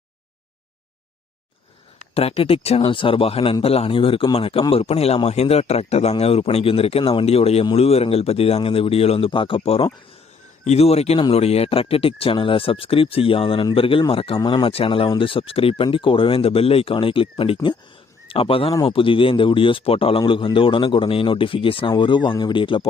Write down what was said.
Tractor Tech channel சார்பாக நண்பர்கள் அனைவருக்கும் வணக்கம். விற்பனையில் மகேந்திரா டிராக்டர் தாங்க விற்பனைக்கு வந்திருக்கு. இந்த வண்டியோடைய முழு விவரங்கள் பற்றி தாங்க இந்த வீடியோவில் வந்து பார்க்க போகிறோம். இது வரைக்கும் நம்மளுடைய டிராக்டர்டெக் சேனலை சப்ஸ்கிரைப் செய்யாத நண்பர்கள் மறக்காமல் நம்ம சேனலை வந்து சப்ஸ்கிரைப் பண்ணி கூடவே இந்த பெல் ஐக்கானை கிளிக் பண்ணிக்கங்க. அப்போ தான் நம்ம புதிதே இந்த வீடியோஸ் போட்டாலும் உங்களுக்கு வந்து உடனுக்குடனே நோட்டிஃபிகேஷனாக வரும். வாங்க வீடியோக்கில்.